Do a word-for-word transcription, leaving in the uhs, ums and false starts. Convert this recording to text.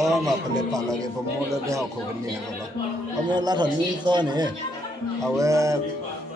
มาပလေပါလာကေပမောလတဲ့ဟခုကနေတော့အမေလာထနီသောနေအဝဲ။